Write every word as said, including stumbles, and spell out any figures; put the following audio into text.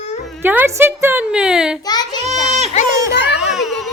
Gerçekten mi? Gerçekten. Anne, ne yapabilirim?